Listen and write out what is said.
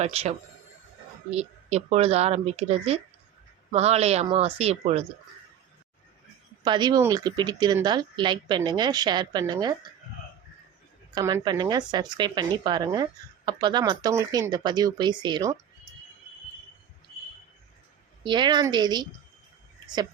பட்சம் எப்பொழுது ஆரம்பிக்கிறது? மகாலய அமாவாசை எப்பொழுது? பதிவு உங்களுக்கு பிடித்திருந்தால் லைக் பண்ணுங்கள், ஷேர் பண்ணுங்கள், கமெண்ட் பண்ணுங்கள், சப்ஸ்கிரைப் பண்ணி பாருங்கள். அப்போ தான் மற்றவங்களுக்கும் இந்த பதிவு போய் சேரும். 7ஆம் தேதி.